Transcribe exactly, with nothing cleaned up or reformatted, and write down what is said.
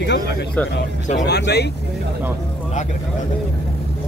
Sir. Salman भाई।